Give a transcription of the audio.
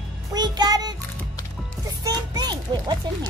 We got it the same thing. Wait, what's in here?